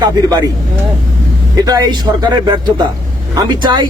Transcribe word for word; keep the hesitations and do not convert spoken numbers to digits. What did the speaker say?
কাফির বাড়ি। এটা এই সরকারের ব্যর্থতা। আমি চাই।